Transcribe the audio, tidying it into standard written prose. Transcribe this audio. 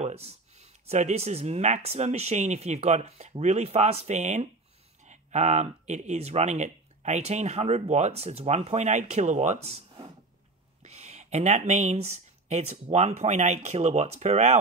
So this is maximum machine. If you've got really fast fan, it is running at 1800 watts. It's 1.8 kilowatts. And that means it's 1.8 kilowatts per hour.